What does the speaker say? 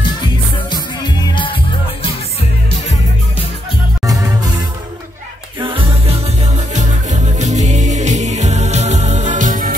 Be so sweet, I heard you say. Come, come, come, come, come, chameleon.